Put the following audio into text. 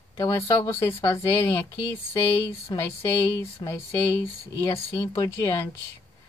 Então, é só vocês fazerem aqui 6 mais 6 mais 6 e assim por diante.